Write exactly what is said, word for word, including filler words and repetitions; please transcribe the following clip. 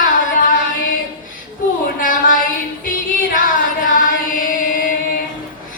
రాదాయే, పూర్ణమ ఇంటికి రాదాయే.